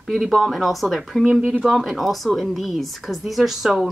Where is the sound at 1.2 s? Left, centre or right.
Centre.